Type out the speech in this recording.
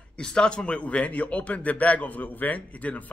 He starts from Reuven. He opened the bag of Reuven. He didn't find.